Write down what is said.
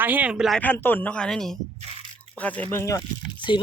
ายแฮง เป็นหลายพันต้นเนาะค่ะ ในนี้ บ่ค่ะ ใส่เบิ่งยอด ใส่